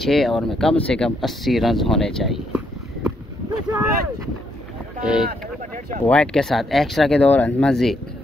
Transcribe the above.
6 over में कम से कम 80 run होने चाहिए। एक वाइट के साथ एक्स्ट्रा के दौरान मजीद।